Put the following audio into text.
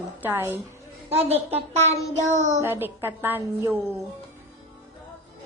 ใจ และเด็กกตัญญู และเด็กกตัญญู